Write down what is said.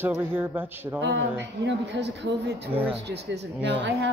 Over here much at all? You know, because of COVID, tours just isn't. Now, I have.